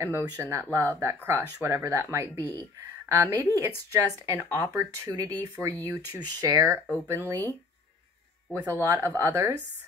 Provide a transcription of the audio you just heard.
emotion, that love, that crush, whatever that might be. Maybe it's just an opportunity for you to share openly with a lot of others.